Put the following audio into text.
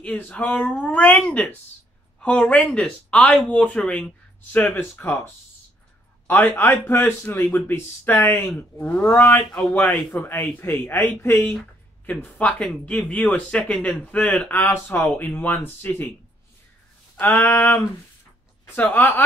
Is horrendous, horrendous, eye-watering service costs. I personally would be staying right away from AP. AP can fucking give you a second and third asshole in one sitting. So I